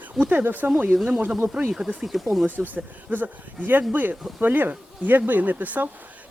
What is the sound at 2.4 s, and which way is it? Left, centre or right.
Speech, right.